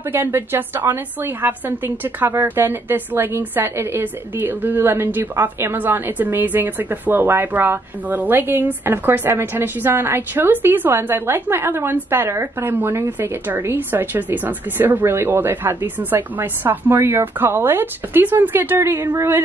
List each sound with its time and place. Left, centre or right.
0.1 s a woman's voice: right